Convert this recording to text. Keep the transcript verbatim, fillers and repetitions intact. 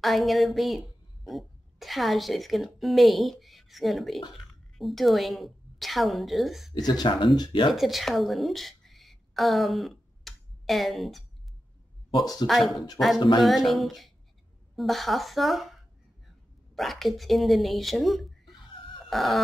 I'm gonna be, Taj is gonna, me is gonna be doing challenges. It's a challenge, yeah. It's a challenge. Um, and What's the challenge? What's I, I'm the main learning challenge? Bahasa, brackets Indonesian. Um,